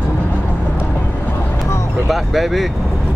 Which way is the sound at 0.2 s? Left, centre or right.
Left.